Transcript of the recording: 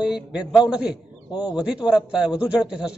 કોઈ ભેદભાવ નથી, તો વધી ત્વરા વધુ ઝડપથી થશે.